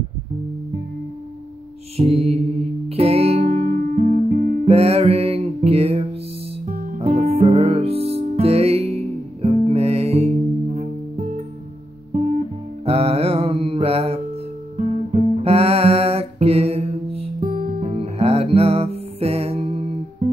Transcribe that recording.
She came bearing gifts on the first day of May. I unwrapped the package and had nothing.